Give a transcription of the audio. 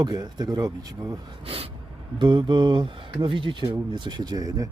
Mogę tego robić, bo no widzicie u mnie, co się dzieje, nie?